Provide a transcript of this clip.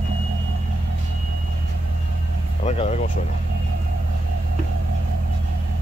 Arranca, a ver cómo suena.